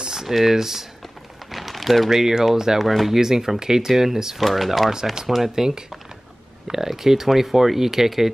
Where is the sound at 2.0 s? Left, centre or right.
Centre.